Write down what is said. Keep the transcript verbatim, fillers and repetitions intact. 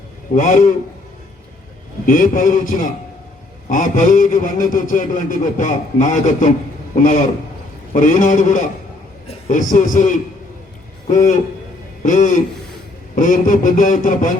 వారు ఏ పదవి ఇచ్చినా ఆ పదవికి వన్నె తెచ్చేటువంటి గొప్ప నాయకత్వం ఉన్నవారు. మరి ఈనాడు కూడా ఎస్సీఎస్ఎల్ కు మరి మరి ఎంతో పెద్ద ఎత్తున పని.